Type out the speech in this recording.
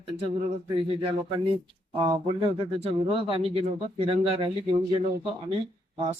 त्यांच्या विरोधात हे ज्या लोकांनी बोलले होते त्याच्या विरोधात आम्ही गेलो होतो, तिरंगा रॅली घेऊन गेलो होतो आम्ही.